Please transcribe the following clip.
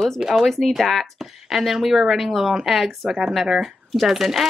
We always need that. And then we were running low on eggs, so I got another dozen eggs.